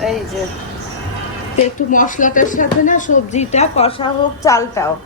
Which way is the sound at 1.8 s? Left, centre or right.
Left.